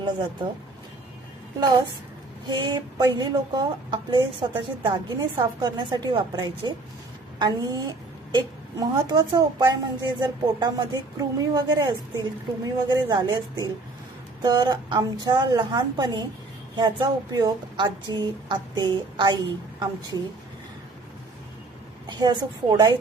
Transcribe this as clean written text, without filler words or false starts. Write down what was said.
जातं. प्लस हे पहिली लोक आपले स्वतःचे दागिने साफ करण्यासाठी वापरायचे. आणि एक महत्त्वाचा उपाय म्हणजे जर पोटामध्ये कृमी वगैरे असतील, कृमी वगैरे झाले असतील, तर आमच्या लहानपणी ह्याचा उपयोग आजी, आते, आई आमची हे असं फोडायचे.